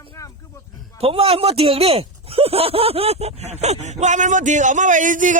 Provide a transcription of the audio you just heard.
ผมว่ามันบ่ถืกดิ ว่ามันบ่ถืก เอามาไว้ซื่อๆ